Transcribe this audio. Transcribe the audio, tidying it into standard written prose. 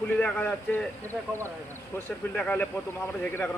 ফুলি দেখা যাচ্ছে, সর্ষের ফুল দেখালে প্রথম আমরা যেখানে এখন।